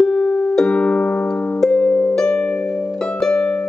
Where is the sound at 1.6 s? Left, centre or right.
Centre.